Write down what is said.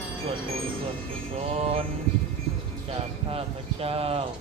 ส่วนบุญส่วนกุศล จากข้าพเจ้า